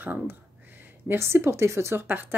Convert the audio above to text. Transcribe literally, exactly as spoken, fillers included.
Prendre. Merci pour tes futurs partages.